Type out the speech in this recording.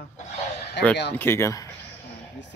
There we go. Keegan.